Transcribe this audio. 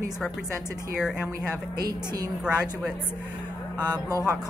Represented here, and we have 18 graduates of Mohawk.